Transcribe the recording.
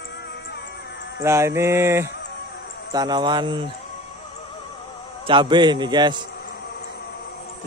Nah, ini tanaman cabai ini guys.